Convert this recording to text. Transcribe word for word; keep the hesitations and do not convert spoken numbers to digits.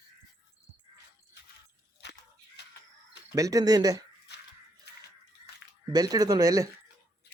Belt എന്ത്? നിന്റെ belt എടുത്തോണ്ടോ അല്ലേ?